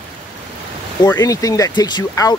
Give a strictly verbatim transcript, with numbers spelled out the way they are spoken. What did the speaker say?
or anything that takes you out.